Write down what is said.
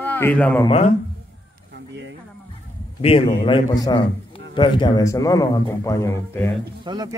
¿Y la mamá? También. Vino el año pasado. Pero es que a veces no nos acompañan ustedes.